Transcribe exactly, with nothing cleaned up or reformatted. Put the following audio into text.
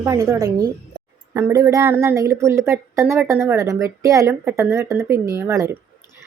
പണി തുടങ്ങി. നമ്മുടെ ഇവിടെ ആണെന്നുണ്ടെങ്കിൽ പുല്ല് പെട്ടെന്ന് പെട്ടെന്ന് വളരും. വെട്ടിയാലും പെട്ടെന്ന് പെട്ടെന്ന് പിന്നെയും വളരും.